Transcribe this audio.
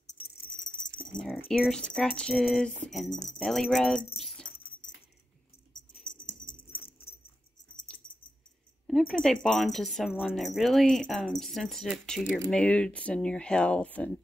And their ear scratches and belly rubs. And after they bond to someone, they're really sensitive to your moods and your health and